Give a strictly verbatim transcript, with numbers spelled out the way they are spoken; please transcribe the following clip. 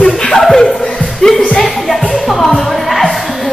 Dit is echt, ja, ingewanden worden eruit.